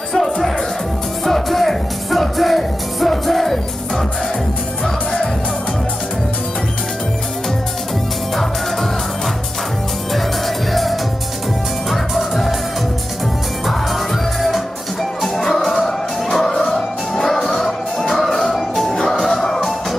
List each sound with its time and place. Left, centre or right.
0.1 s music: centre
10.7 s music: centre
15.2 s music: centre